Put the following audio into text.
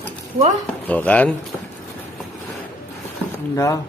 Wah. Tuh kan? Sendal.